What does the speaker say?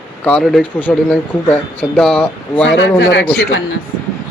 Card एक्सपोसाठी नाही, खूप आहे सध्या व्हायरल होणाऱ्या गोष्ट. 850.